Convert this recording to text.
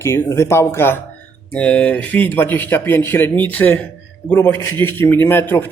Wypałka FI 25 średnicy, grubość 30 mm.